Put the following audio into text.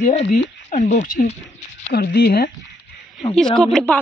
ये अभी अनबॉक्सिंग कर दी है। इसको अपने पास।